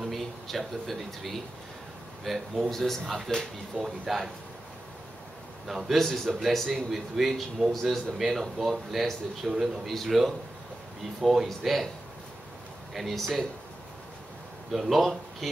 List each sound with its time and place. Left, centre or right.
0.0 s a man's voice: centre
3.7 s speech: centre
5.7 s a man's voice: centre
12.9 s speech: centre
14.7 s a man's voice: centre